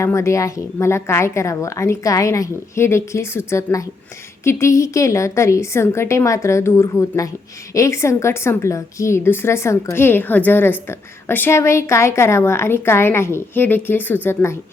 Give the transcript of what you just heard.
मध्ये आहे. मला काय करावं आणि काय नाही हे देखील सुचत नाही. कितीही केलं तरी संकटे मात्र दूर होत नाही. एक संकट संपलं की दुसरं संकट हे हजर असतं. अशा वेळी काय करावं आणि काय नाही हे देखील सुचत नाही.